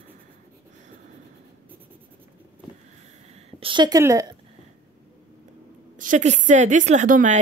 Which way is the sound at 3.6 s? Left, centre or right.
Centre.